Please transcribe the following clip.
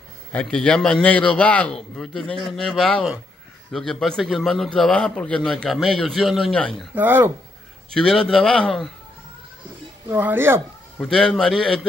Al que llama negro vago, pero este negro no es vago. Lo que pasa es que el man no trabaja porque no hay camello, ¿sí o no, ñaño? Claro. Si hubiera trabajo, trabajaría. Usted es marido, este.